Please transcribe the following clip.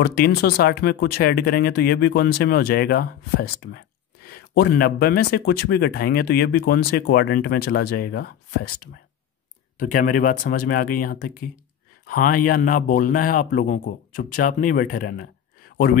और 360 में कुछ ऐड करेंगे तो ये भी कौन से में हो जाएगा, फर्स्ट में। और 90 में से कुछ भी घटाएंगे तो ये भी कौन से क्वाड्रेंट में चला जाएगा, फर्स्ट में। तो क्या मेरी बात समझ में आ गई यहाँ तक की? हाँ या ना बोलना है आप लोगों को, चुपचाप नहीं बैठे रहना है। और।